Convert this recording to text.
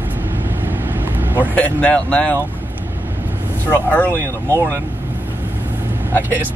We're heading out now. It's real early in the morning. I guess.